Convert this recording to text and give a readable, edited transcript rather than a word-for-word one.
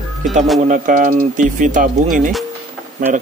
Kita menggunakan TV tabung ini, merek.